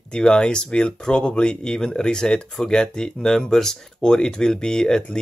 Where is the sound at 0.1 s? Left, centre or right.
Centre.